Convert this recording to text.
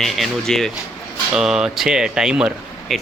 એનું જે છે ટાઈમર એ.